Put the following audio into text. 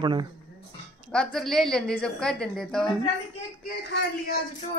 अपने। गाजर ले लेंदे जब कह देंदे तो। के खा लिया आज?